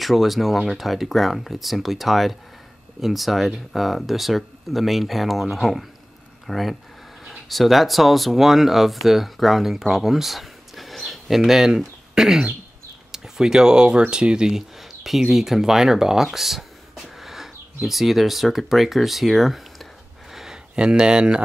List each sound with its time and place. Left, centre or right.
0.0 s speech: centre
20.7 s speech: centre